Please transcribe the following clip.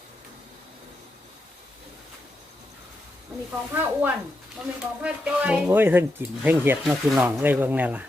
อันนี้ของผ้าอ้วนมันเป็นของผ้าจ้อย โอ้ยเพิ่งกินเพิ่งเห็ดเนาะพี่น้องเอ้ยเบิ่งแน่ล่ะ